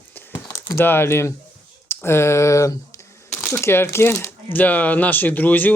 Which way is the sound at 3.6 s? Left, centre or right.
Left.